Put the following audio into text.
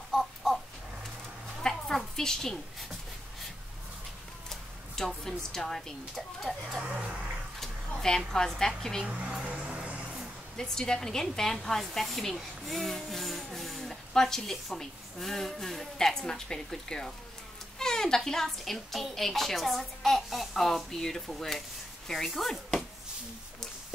O, O. Fat frog fishing. Dolphins diving. D, D, D. Vampires vacuuming. Let's do that one again. Vampires vacuuming. Bite your lip for me. That's much better. Good girl. And lucky last, empty eggshells. Oh, beautiful work. Very good.